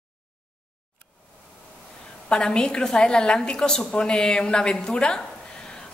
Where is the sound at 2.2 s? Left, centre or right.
Centre.